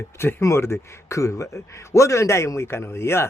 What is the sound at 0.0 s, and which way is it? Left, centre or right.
A man's voice, left.